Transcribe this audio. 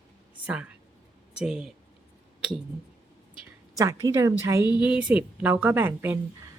สะ เจด ขิง จากที่เดิมใช้ 20 เราก็แบ่งเป็น